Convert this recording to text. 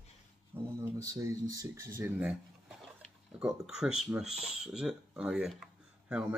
I wonder whether season 6 is in there. I've got the Christmas, is it? Oh yeah, How I Met